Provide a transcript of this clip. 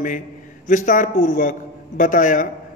में विस्तार पूर्वक बताया।